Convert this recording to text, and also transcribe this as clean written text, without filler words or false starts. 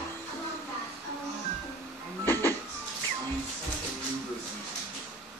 I knew it. I am such a goober sometimes.